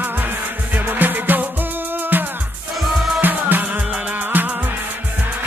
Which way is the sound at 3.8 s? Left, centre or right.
Right.